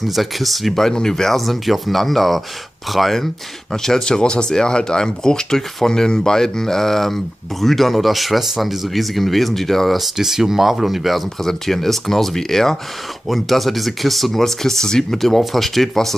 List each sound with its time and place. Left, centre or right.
0.1 s speech: centre
11.4 s speech: centre